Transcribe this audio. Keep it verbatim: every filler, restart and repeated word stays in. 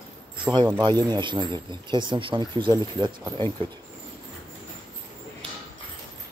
Şu hayvan daha yeni yaşına girdi. Kessem şu an iki yüz elli kilo et var en kötü.